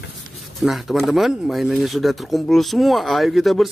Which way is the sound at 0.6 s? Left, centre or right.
Centre.